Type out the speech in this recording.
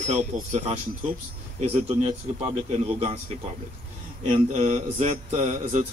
Help of the Russian troops is the Donetsk Republic and Lugansk Republic. And that